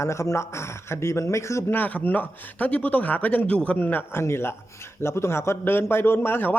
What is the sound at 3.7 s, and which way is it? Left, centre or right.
A man's voice, left.